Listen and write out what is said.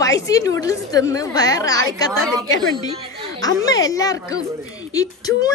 Spicy noodles തിന്ന് വയറ് ആളിക്കത്താതിരിക്കാൻ വേണ്ടി അമ്മ എല്ലാവർക്കും ഈ ടൂണ.